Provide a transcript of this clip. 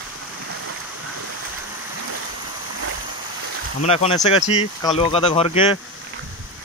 আমরা এখন এসে গেছি কালুয়া কাদা ঘরকে।